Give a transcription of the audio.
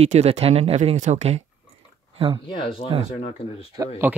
To the tenant, everything is okay. Yeah, as long as they're not going to destroy it. Okay.